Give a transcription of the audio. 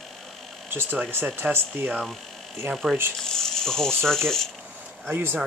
Just to, like I said, test the amperage, the whole circuit. I used an